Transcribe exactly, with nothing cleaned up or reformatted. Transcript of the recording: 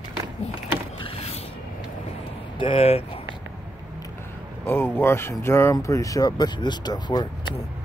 That old washing jar. I'm pretty sure I bet you this stuff worked too.